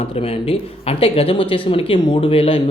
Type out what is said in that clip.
మాత్రమే అండి. అంటే గజం వచ్చేసి మనకి 3,800.